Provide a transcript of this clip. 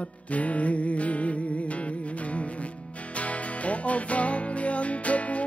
Te. Aw a vanglian ka